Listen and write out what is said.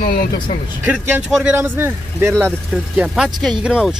0093. Kreditga ham chiqarib beramizmi? Beriladi kreditga ham. Pachka 23.